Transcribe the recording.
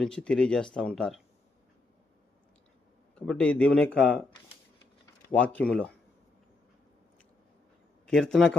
గురించి తెలియజేస్తూ ఉంటారు. కాబట్టి దేవుని యొక్క వాక్యములో కీర్తన.